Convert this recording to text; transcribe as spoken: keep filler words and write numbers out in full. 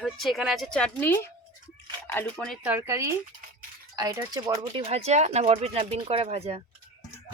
হচ্ছে এখানে আছে চাটনি, আলু পনির তরকারি, আর এটা হচ্ছে বরবটি ভাজা, না বরবটি না, বিন করা ভাজা।